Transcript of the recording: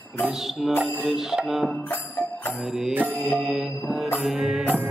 Krishna Krishna, Hare Hare.